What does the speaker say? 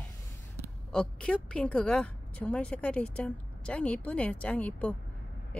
어큐 핑크가 정말 색깔이 짱 이쁘네요. 짱 이뻐.